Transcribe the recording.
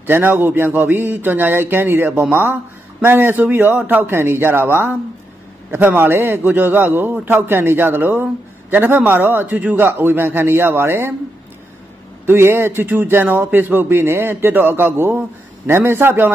ကျန်တော်ကိုပြန်ခေါ်ပြီးကြော်ညာရိုက်ကန်းနေတဲ့အပေါ်မှာမှန်တယ်ဆိုပြီးတော့ထောက်ခံနေကြတာပါ။တစ်ဖက်မှာလည်းကိုကျော်စွာကိုထောက်ခံနေကြသလိုကျန်တစ်ဖက်မှာတော့ချူချူကအဝေဖန်ခံနေရပါတယ်။သူရဲ့ချူချူကျန်တော် Facebook page နဲ့ TikTok အကောင့်ကိုနာမည်စပြောင်း